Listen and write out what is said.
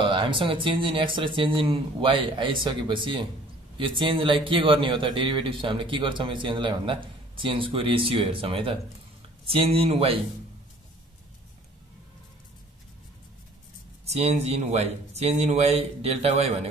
हामीसँग change in x raw change in why आइसकेपछि यो चेन्जलाई के गर्ने हो त? डेरिभेटिभ्स हामीले के गर्छौँ यो चेन्जलाई भन्दा चेन्जको रेसियो हेर्छौँ है त। Change in y delta y भनेको।